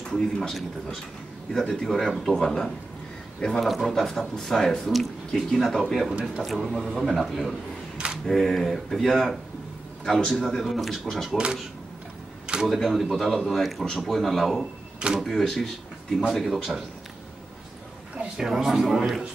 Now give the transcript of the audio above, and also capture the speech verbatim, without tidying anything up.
Που ήδη μας έχετε δώσει. Είδατε τι ωραία που το έβαλα. Έβαλα πρώτα αυτά που θα έρθουν και εκείνα τα οποία έχουν έρθει τα θεωρούμε δεδομένα πλέον. Ε, παιδιά, καλώς ήρθατε, εδώ είναι ο φυσικός σας χώρος. Εγώ δεν κάνω τίποτα άλλο από το να εκπροσωπώ ένα λαό, τον οποίο εσείς τιμάτε και δοξάζετε. Ευχαριστώ.